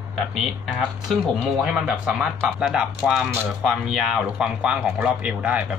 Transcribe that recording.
แบบนี้นะครับ ซึ่งผมโมให้มันแบบสามารถปรับระดับความยาวหรือความกว้างของรอบเอวได้แบบ